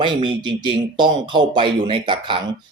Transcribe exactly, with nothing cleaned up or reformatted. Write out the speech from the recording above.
ไม่มีจริงๆ ต้องเข้าไปอยู่ในกักขัง